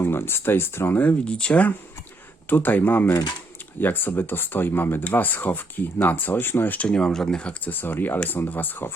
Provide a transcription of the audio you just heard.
Z tej strony, widzicie? Tutaj mamy, jak sobie to stoi, mamy dwa schowki na coś. No jeszcze nie mam żadnych akcesorii, ale są dwa schowki.